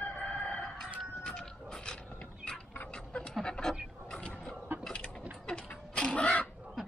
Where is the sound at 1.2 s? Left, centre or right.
Centre.